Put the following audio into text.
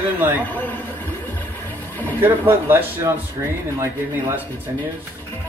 Like, you could have put less shit on screen and like gave me less continues.